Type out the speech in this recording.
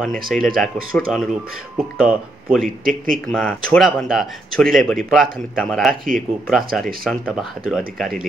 भन्ने शैलजाको सोच अनुरूप उक्त पोलिटेक्निकमा छोराभन्दा छोरीलाई बढी प्राथमिकतामा राखिएको प्राचार्य सन्तबहादुर अधिकारीले।